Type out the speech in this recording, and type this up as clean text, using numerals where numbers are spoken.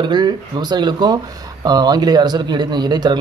விவசாயிகளுக்கும் ஆங்கிலேய அரசருக்கும் இடைத்தரகர்கள்.